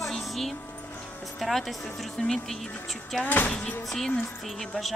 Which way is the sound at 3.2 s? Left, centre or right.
Left.